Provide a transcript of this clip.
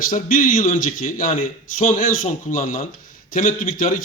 Bir yıl önceki, yani en son kullanılan temettü miktarı.